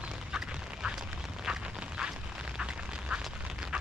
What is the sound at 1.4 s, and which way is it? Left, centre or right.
Duck, right.